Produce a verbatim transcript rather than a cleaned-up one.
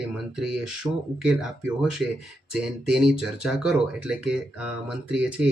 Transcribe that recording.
મંત્રીએ શું ઉકેલ આપ્યો હશે તેની ચર્ચા કરો. એટલે કે મંત્રીએ છે.